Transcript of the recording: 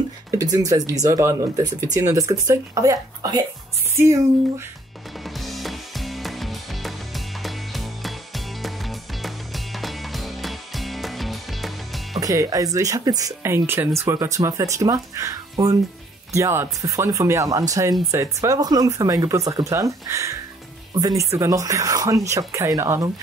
Beziehungsweise die säubern und desinfizieren und das ganze Zeug. Aber ja, okay, see you! Okay, also ich habe jetzt ein kleines Workout schon mal fertig gemacht. Und ja, zwei Freunde von mir haben anscheinend seit 2 Wochen ungefähr meinen Geburtstag geplant. Wenn nicht sogar noch mehr Wochen, ich habe keine Ahnung.